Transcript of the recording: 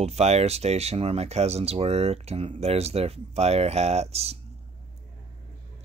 Old fire station where my cousins worked, and there's their fire hats.